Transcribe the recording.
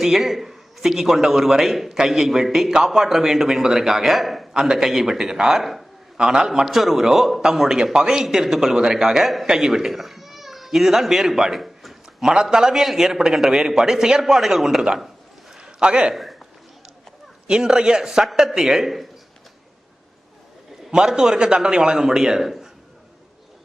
சிக்கிக்கொண்ட ஒருவரை கையை வெட்டி காப்பாற்ற வேண்டும் என்பதற்காக அந்த கையை வெட்டுகிறார். ஆனால் மற்றொருவரோ தம்முடைய பகையை தீர்த்துக் கொள்வதற்காக கையை வெட்டுகிறார். இதுதான் வேறுபாடு. மனத்தளவில் ஏற்படுகின்ற வேறுபாடு, செயற்பாடுகள் ஒன்றுதான். ஆக இன்றைய சட்டத்தில் மருத்துவருக்கு தண்டனை வழங்க முடியாது.